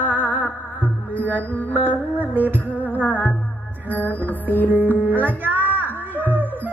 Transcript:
เหมือนมาในภาพช่างศิลป์ อรัญญา